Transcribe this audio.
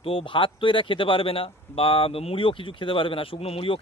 তো ভাত তো এরা খেতে পারবে না, বা মুড়িও কিছু খেতে পারবে না, শুকনো মুড়িও।